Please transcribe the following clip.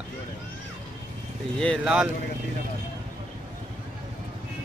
तो ये लाल।